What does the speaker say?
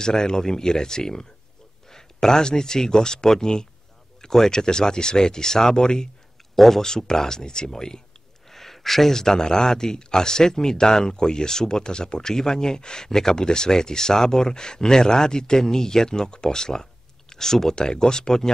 Izraelovim i reci im: Praznici Gospodnji, koje ćete zvati sveti sabori, ovo su praznici moji. 6 dana radi, a sedmi dan koji je subota za počivanje, neka bude sveti sabor, ne radite ni jednog posla. Subota je Gospodnja.